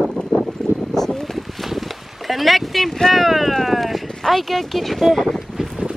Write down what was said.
See? Connecting power. I gotta get the.